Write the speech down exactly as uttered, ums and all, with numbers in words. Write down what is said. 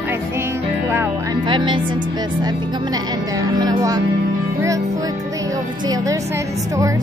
I think, wow, I'm five minutes into this. I think I'm gonna end it. I'm gonna walk real quickly over to the other side of the store.